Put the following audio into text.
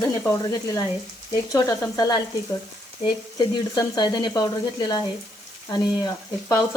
धने पावडर घेतलेला आहे. एक छोटा चमचा लाल तिखट, 1 ते 1.5 चमचा धने पावडर घेतलेला आहे आणि एक पाव.